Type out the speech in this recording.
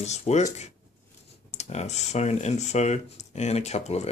Work, phone info, and a couple of